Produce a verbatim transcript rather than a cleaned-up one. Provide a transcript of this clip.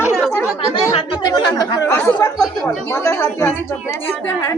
আশীর্বাদ করতে বলো, মাথায় হাত দিয়ে আশীর্বাদ করতে।